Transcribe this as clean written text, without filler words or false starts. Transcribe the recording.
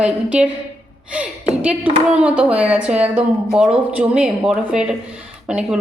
ইটের ইটের টুকরোর মতো হয়ে গেছে, একদম বরফ জমে, বরফের মানে কী বলবো।